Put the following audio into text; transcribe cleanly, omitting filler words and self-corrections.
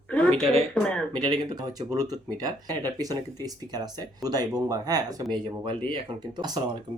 মিটারে কিন্তু হচ্ছে ব্লুটুথ মিটার। এটার পিছনে কিন্তু স্পিকার আছে, বুদাই বুংবাং। হ্যাঁ, আজকে এই যে মোবাইল দিয়ে এখন কিন্তু আসসালামু আলাইকুম।